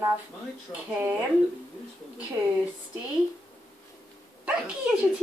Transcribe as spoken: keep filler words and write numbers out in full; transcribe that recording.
Have Kim, Kirsty, Becky is your